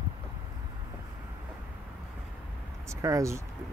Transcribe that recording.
This car has